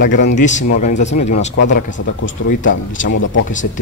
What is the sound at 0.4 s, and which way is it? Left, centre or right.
Speech, left.